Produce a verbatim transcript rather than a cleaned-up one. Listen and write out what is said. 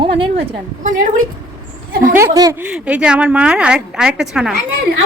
ও মা, নেড়ু হয়েছে কেন? এই যে আমার মার আরেক আরেকটা ছানা।